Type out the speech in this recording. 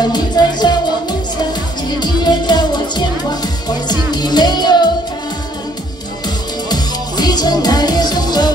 你在叫我梦想，你也叫我牵挂，我心里没有他。一场那夜。